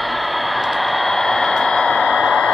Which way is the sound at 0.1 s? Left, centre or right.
Centre.